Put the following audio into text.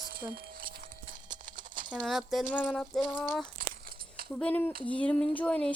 Hemen atlayalım, hemen atlayalım. Ah. Bu benim 20. oynayışım.